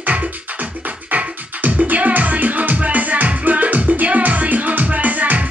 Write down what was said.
Yo, you homeboys on the. Yo, you homeboys on.